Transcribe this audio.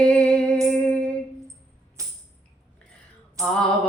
ಆ.